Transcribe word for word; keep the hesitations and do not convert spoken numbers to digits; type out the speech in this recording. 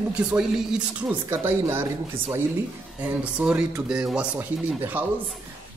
Kiswahili, it's true, sikatai inaharibu Kiswahili, and sorry to the Waswahili in the house.